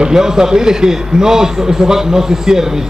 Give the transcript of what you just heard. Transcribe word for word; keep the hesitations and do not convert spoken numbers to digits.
Lo que le vamos a pedir es que no, esos backs no se cierren.